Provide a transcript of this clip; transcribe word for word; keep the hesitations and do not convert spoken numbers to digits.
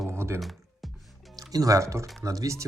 годину. Інвертор на двісті.